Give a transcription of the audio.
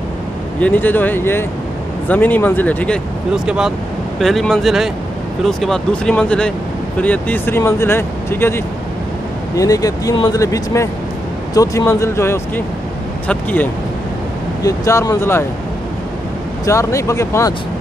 ये नीचे जो है ये ज़मीनी मंजिल है, ठीक है। फिर उसके बाद पहली मंजिल है, फिर उसके बाद दूसरी मंजिल है, फिर ये तीसरी मंजिल है, ठीक है जी। यानी कि 3 मंजिलें बीच में, चौथी मंजिल जो है उसकी छत की है। ये 4 मंजिला है, 4 नहीं बल्कि 5।